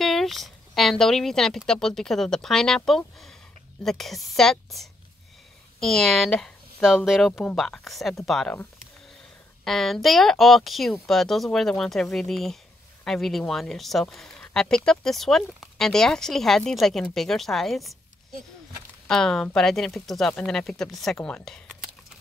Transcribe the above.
And the only reason I picked up was because of the pineapple, the cassette, and the little boombox at the bottom. And they are all cute, but those were the ones that I really wanted. So I picked up this one, and they actually had these like in bigger size. But I didn't pick those up, and then I picked up the second one.